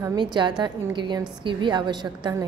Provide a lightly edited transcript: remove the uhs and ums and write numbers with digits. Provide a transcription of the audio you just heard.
हमें ज़्यादा इंग्रेडिएंट्स की भी आवश्यकता नहीं।